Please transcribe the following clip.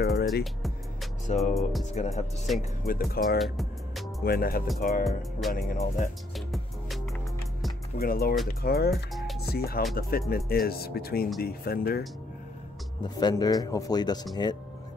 Already, so it's gonna have to sync with the car when I have the car running and all that. So we're gonna lower the car, see how the fitment is between the fender, hopefully it doesn't hit.